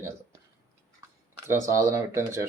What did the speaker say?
ഇത്രയും സാധനം ഇട്ടതിന് ശേഷം.